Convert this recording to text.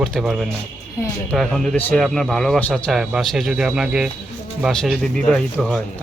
করতে পারবেন না। হ্যাঁ। তো এখন যদি সে আপনার ভালোবাসা চায় বা সে যদি আপনাকে বা সে যদি বিবাহিত হয়।